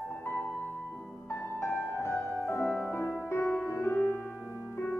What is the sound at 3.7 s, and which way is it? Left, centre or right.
Music, left.